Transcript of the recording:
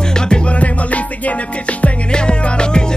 A bitch by the name of Lisa in the bitch is slinging heroin. Got a bitch.